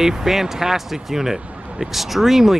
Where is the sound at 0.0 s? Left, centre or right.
Centre.